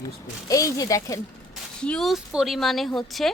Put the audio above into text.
এই যে দেখেন হিউজ পরিমাণে হচ্ছে।